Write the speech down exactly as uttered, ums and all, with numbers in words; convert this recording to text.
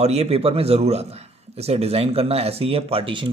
और ये पेपर में ज़रूर आता है। इसे डिज़ाइन करना ऐसे ही है, पार्टीशन।